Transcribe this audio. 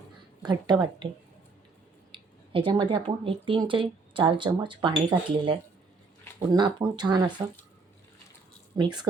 घट्ट वाटते. ह्याच्यामध्ये आपण एक 3 ते 4 चमच पाणी घातलेलं आहे. पुन्हा आपण छान असं मिक्स.